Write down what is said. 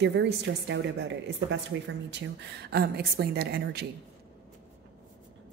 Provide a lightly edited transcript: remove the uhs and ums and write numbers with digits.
They're very stressed out about it, is the best way for me to explain that energy.